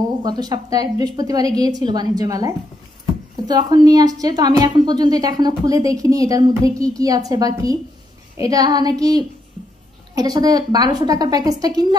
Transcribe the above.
গত সপ্তাহে বৃহস্পতিবারে গিয়েছিল বাণিজ্য মেলায়, তো তখন নিয়ে আসছে। তো আমি এখন পর্যন্ত এটা এখনো খুলে দেখিনি এটার মধ্যে কি কি আছে বা কি। এটা নাকি এটার সাথে 1200 টাকার প্যাকেজটা কিনলে।